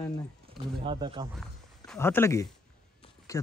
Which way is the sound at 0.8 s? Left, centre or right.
Centre.